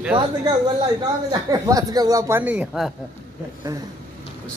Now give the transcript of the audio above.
फंस गया, वल्ला टांग जाके फंस गया हुआ पानी।